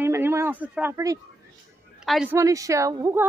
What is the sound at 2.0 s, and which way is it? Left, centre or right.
Speech, centre.